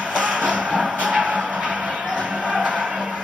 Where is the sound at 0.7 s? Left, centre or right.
Right.